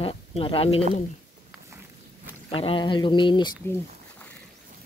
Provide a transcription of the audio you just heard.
Marami naman eh. Para luminis din.